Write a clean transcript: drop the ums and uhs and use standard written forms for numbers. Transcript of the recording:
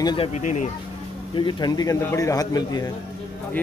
Single चाय पीते ही नहीं है क्योंकि ठंडी के अंदर बड़ी राहत मिलती है। ये।